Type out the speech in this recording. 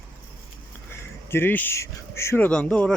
Giriş şuradan da.